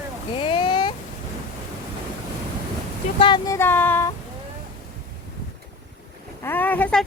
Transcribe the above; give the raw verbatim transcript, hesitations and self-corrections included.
예. 축하합니다. 아, 햇살.